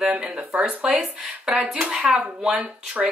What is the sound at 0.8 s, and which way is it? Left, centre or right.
A woman's voice, centre.